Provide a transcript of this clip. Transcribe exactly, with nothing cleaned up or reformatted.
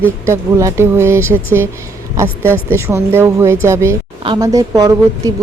দিকটা ঘোলাটে হয়ে এসেছে, আস্তে আস্তে সন্ধেও হয়ে যাবে। আমাদের পরবর্তী।